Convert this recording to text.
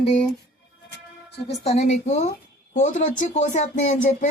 చూపిస్తానే మీకు. కోతులు వచ్చి కోసేస్తున్నాయి అని చెప్పి.